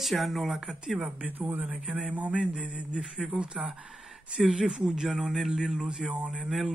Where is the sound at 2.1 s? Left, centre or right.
Right.